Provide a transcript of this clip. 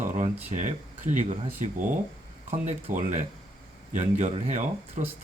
Launch App 클릭을 하시고 Connect Wallet 연결을 해요. Trust.